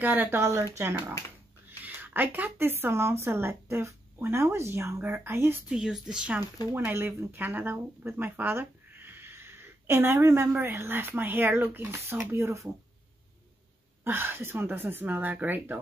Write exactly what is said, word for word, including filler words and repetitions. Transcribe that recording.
Got a Dollar General. I got this Salon Selective. When I was younger, I used to use this shampoo when I lived in Canada with my father. And I remember it left my hair looking so beautiful. Oh, this one doesn't smell that great though.